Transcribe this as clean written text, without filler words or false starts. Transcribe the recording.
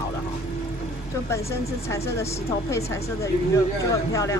了哈。就本身是彩色的石头配彩色的鱼就很漂亮。